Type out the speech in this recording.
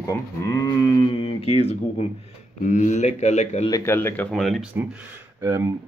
Kommen. Käsekuchen. Lecker, lecker, lecker, lecker von meiner Liebsten.